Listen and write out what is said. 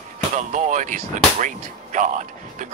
For the Lord is the great God, the